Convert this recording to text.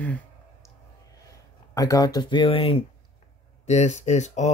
I got the feeling this is all.